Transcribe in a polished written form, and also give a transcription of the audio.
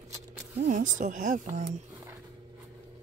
Oh, I still have room.